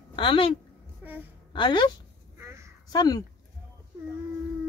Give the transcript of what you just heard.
አሜን አለሽ ሳሚኝ።